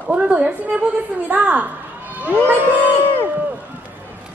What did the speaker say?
오늘도 열심히 해보겠습니다. 화이팅!